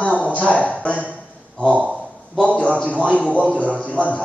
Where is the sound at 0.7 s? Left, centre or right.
Left.